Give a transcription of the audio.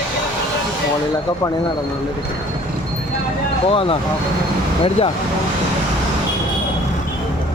മുകളിലൊക്കെ പണി നടന്നുകൊണ്ടിരിക്കും. പോകാന്നാ മേടിച്ചാ?